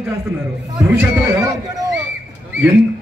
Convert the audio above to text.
చేస్తున్నారు. భవిష్యత్తులో.